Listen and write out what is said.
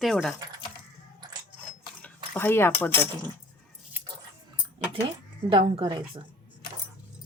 तेवढा. पहा, या पद्धतीने इथे डाऊन करायचं.